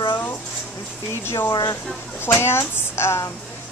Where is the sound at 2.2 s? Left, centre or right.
Left.